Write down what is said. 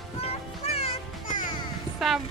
Сам.